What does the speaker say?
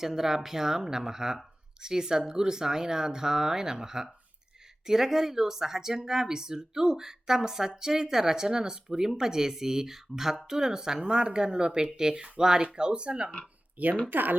చంద్రాభ్యాం నమః. శ్రీ సద్గురు సాయినాథాయ నమః. తిరగలిలో సహజంగా విసురుతూ తమ సచ్చరిత రచనను స్ఫురింపజేసి భక్తులను సన్మార్గంలో పెట్టే వారి కౌశలం ఎంత.